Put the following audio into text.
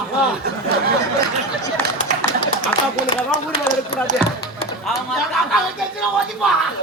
அக்கா பொண்ணுக்காக ஊர் மேல இருக்கக்கூடாது. அவங்க அக்கா வச்சு ஓதிப்பா.